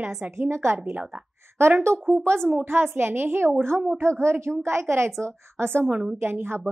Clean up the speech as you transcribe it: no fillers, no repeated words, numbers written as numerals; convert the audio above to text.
घेण्यासाठी नकार दिला होता, कारण तो खूपच मोठा असल्याने हे एवढं मोठं घर घेऊन काय करायचं असं म्हणून त्यांनी हा.